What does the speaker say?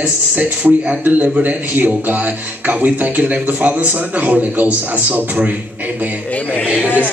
Set free and delivered and healed, God. God, we thank you in the name of the Father, the Son, and the Holy Ghost. I so pray. Amen. Amen. Amen.